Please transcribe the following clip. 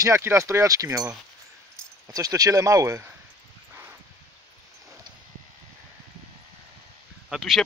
Bliźniaki raz trojaczki miała. A coś to ciele małe. A tu się